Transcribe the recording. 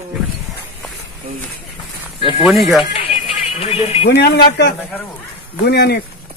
एक गोणी घ्या. गोणी आण काका, गोणी आण एक.